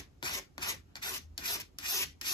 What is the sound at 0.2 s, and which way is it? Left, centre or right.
Rub, centre.